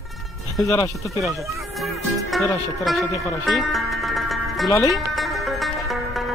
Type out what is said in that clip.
زه راشه، ته ترې راشه، ته راشه، ته راشه، دې خوا راشي ګلالۍ.